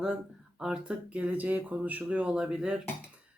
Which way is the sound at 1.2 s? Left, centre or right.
Right.